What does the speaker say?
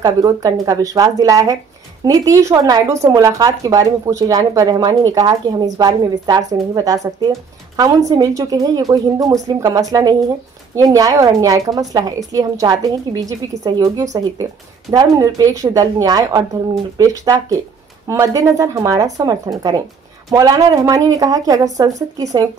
का विरोध करने का विश्वास दिलाया है। नीतीश और नायडू से मुलाकात के बारे में पूछे जाने पर रहमानी ने कहा कि हम इस बारे में विस्तार से नहीं बता सकते, हम उनसे मिल चुके हैं। ये कोई हिंदू मुस्लिम का मसला नहीं है, ये न्याय और अन्याय का मसला है। इसलिए हम चाहते हैं कि बीजेपी के सहयोगियों सहित धर्मनिरपेक्ष दल न्याय और धर्मनिरपेक्षता के मद्देनजर हमारा समर्थन करें। मौलाना रहमानी ने कहा कि अगर संसद की संयुक्त